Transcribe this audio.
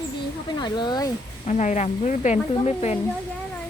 ดีๆเข้าไปหน่อยเลย อะไรล่ะไม่เป็นซื้อไม่เป็น เยอะแยะเลย